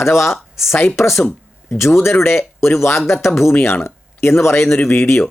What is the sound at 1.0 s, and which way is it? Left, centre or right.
Speech, left.